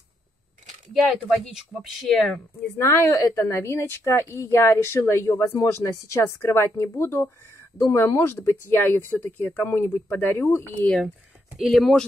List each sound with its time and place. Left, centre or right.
1.1 s speech: centre
2.8 s a woman's voice: left
10.8 s speech: centre
11.5 s speech: centre